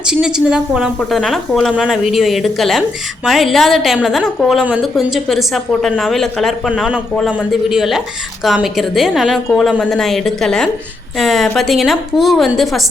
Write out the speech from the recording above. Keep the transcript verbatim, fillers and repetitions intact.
சின்ன சின்னதாக கோலம் போட்டதுனால கோலம்லாம் நான் வீடியோ எடுக்கலை. மழை இல்லாத டைமில் தான் நான் கோலம் வந்து கொஞ்சம் பெருசாக போட்டேன்னாவோ இல்லை கலர் பண்ணாவோ நான் கோலம் வந்து வீடியோவில் காமிக்கிறது. அதனால் கோலம் வந்து நான் எடுக்கலை. பார்த்திங்கன்னா பூ வந்து ஃபஸ்ட்.